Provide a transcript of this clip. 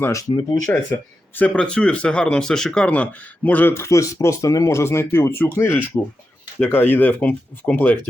Знаю, що не виходить. Все працює, все гарно, все шикарно. Може, хтось просто не може знайти оцю книжечку, яка йде в комплекті.